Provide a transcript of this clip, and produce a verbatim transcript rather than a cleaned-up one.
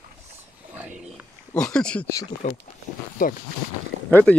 Что-то там. Так, это я.